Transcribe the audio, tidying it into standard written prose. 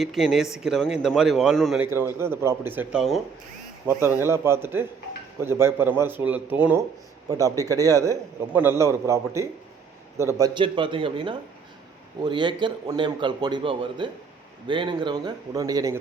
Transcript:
இயற்கையை நேசிக்கிறவங்க, இந்த மாதிரி வாழணும்னு நினைக்கிறவங்களுக்கு தான் இந்த ப்ராப்பர்ட்டி செட் ஆகும். மற்றவங்கெல்லாம் பார்த்துட்டு கொஞ்சம் பயப்படுற மாதிரி சூழல் தோணும். பட் அப்படி கிடையாது. ரொம்ப நல்ல ஒரு ப்ராப்பர்ட்டி. இதோட பட்ஜெட் பார்த்தீங்க அப்படின்னா ஒரு ஏக்கர் 1.75 கோடி ரூபா வருது. வேணுங்கிறவங்க உடனடியாக நீங்கள்.